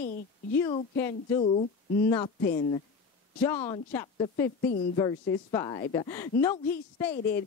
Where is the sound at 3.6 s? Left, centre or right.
Centre.